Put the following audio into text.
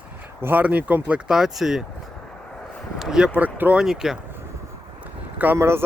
В гарній комплектації. Є парктроніки, камера.